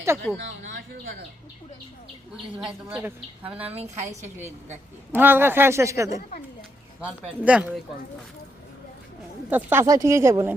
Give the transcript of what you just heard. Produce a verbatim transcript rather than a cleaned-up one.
টাকু। নাও, নেওয়া শুরু করো। বুঝিস ভাই, তোমরা খাবে না, আমি খাই শেষ হয়ে রাখি। হ্যাঁ, খাই শেষ করে দে। দে। তা চাষাই ঠিকই খাবো না।